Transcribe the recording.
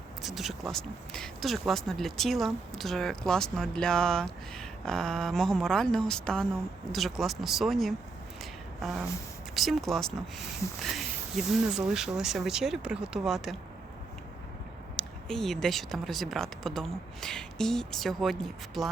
Це дуже класно. Дуже класно для тіла, дуже класно для мого морального стану, дуже класно Соні. Всім класно. Єдине, залишилося вечерю приготувати і дещо там розібрати по дому. І сьогодні в планах.